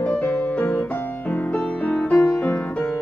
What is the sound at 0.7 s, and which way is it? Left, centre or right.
Music, left.